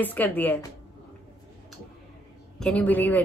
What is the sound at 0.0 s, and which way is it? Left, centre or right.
Speech, centre.